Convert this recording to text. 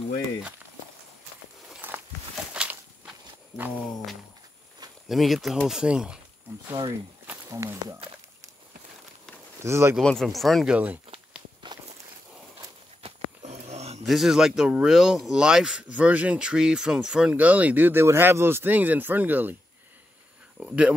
Way. Whoa. Let me get the whole thing. I'm sorry. Oh my God. This is like the one from Ferngully. This is like the real life version tree from Ferngully, dude. They would have those things in Ferngully.